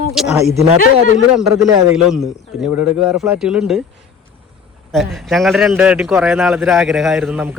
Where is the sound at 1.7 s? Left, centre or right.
Centre.